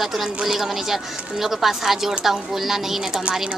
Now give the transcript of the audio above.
तुरंत बोलेगा मैनेजर, तुम लोग के पास हाथ जोड़ता हूँ, बोलना नहीं, नहीं तो हमारी।